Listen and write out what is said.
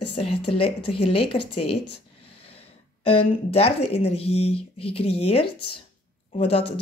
is er tegelijkertijd een derde energie gecreëerd, wat dat